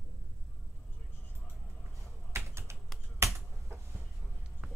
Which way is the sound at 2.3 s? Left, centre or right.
Right.